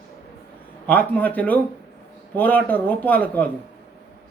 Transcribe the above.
ఆత్మహత్యలు పోరాట రూపాలు కాదు.